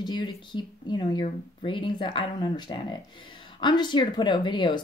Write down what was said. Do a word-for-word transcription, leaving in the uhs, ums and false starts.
Do to keep, you know, your ratings up. I don't understand it. I'm just here to put out videos.